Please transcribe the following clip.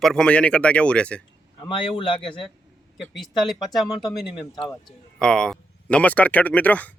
Performance એની કરતાં કેવું રહેશે? આમાં એવું લાગે છે કે 45-50 મણ તો મિનિમમ થવા જ જોઈએ. હા, નમસ્કાર ખેડૂત મિત્રો.